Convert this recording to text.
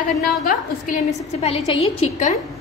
करना होगा उसके लिए हमें सबसे पहले चाहिए चिकन।